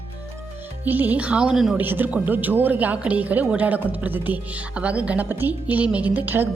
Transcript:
ಇಲಿ ಹಾವನ್ನು ನೋಡಿ ಹೆದರ್ಕೊಂಡು ಜೋರಾಗಿ ಆ ಕಡೆ ಈ ಕಡೆ ಓಡಾಡಕ್ಕೆ ಬಿಡ್ತೈತಿ. ಅವಾಗ ಗಣಪತಿ ಇಲಿ ಮೇಗಿಂದ ಕೆಳಗೆ.